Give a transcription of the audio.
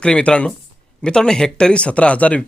मित्रांनो, हेक्टरी 17,000.